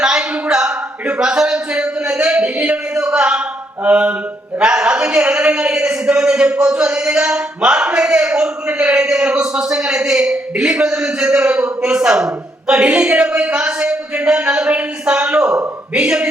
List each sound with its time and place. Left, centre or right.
0.0 s a man's voice: centre